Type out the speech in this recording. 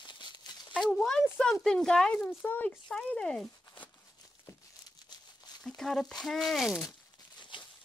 I won something, guys. I'm so excited. I got a pen.